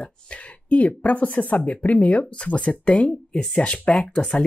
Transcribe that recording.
E para você saber primeiro se você tem esse aspecto, essa